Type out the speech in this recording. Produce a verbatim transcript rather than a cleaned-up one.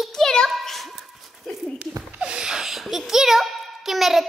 Y quiero, y quiero que me